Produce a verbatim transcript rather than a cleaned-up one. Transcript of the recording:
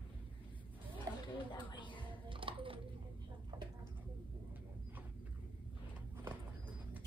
Don't do it that way.